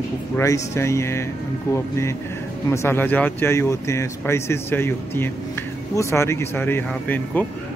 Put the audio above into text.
Rice चाहिए, उनको अपने मसाला जात चाहिए होते हैं, स्पाइसेस चाहिए होती हैं, वो सारे के सारे यहाँ पे इनको।